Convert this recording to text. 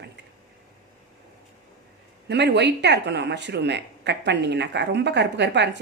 பண்ணிக்கலாம். இந்த மாதிரி ஒயிட்டாக இருக்கணும் மஷ்ரூமு கட் பண்ணிங்கனாக்கா. ரொம்ப கருப்பு கருப்பாக இருந்துச்சு.